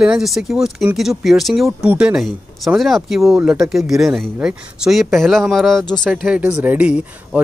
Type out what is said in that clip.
लेना है जिससे कि वो इनकी जो पियर्सिंग है वो टूटे नहीं, समझ रहे हैं आपकी, वो लटक के गिरे नहीं, राइट। सो ये पहला हमारा जो सेट है it is ready. और।